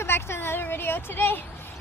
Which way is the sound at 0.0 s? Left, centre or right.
Left.